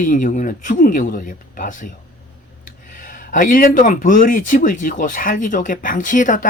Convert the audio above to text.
경우는 죽은 경우도 봤어요. 1년 동안 벌이 집을 짓고 살기 좋게 방치해뒀다.